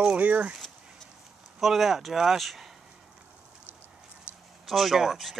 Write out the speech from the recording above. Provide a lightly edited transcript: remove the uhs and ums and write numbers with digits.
Hole here. Pull it out, Josh. It's a sharp.